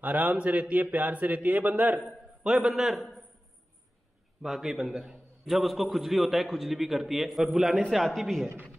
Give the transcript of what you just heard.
आराम से रहती है, प्यार से रहती है। बंदर, ओए बंदर, भाग गई बंदर। जब उसको खुजली होता है खुजली भी करती है और बुलाने से आती भी है।